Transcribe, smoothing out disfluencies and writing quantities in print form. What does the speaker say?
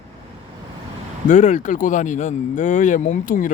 너를 끌고 다니는 너의 몸뚱이를.